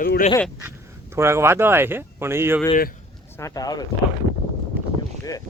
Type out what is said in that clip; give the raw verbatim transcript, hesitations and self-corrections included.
ઉડે છે, થોડાક વાદળાય છે, પણ એ હવે સાંટા આવે તો આવે એવું છે.